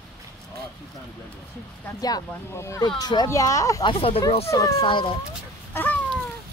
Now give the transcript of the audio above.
Oh, she found a good one. That's a good one. Big trip. Yeah. I saw the girls so excited.